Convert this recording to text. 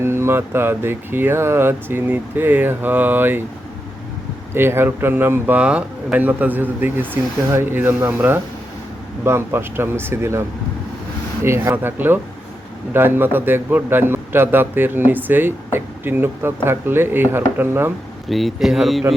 মাথা দেখিয়া চিনিতে হয়। এই হরফটার নাম বা। ডাইন মাথা যেহেতু দেখে চিনতে হয়, এই জন্য আমরা বাম পাশটা মুছে দিলাম। এই হা থাকলেও ডাইন মাথা দেখব, ডাইন মাথা দাঁতের নিচেই একটি নুক্তা থাকলে এই হরফটার নাম, এই হরফটার।